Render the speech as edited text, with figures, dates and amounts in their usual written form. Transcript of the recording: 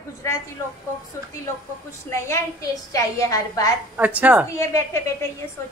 गुजराती लोग को, सुरती लोग को कुछ नया ही टेस्ट चाहिए हर बार। अच्छा। इसलिए बैठे बैठे ये सोच।